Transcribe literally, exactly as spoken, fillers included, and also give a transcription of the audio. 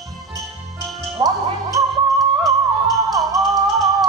王天。